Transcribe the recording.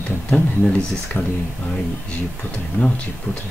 تن تن. هنا les escaliers غيجي poutre هنا وتجي poutre.